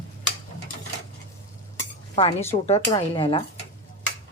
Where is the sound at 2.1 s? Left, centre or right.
Centre.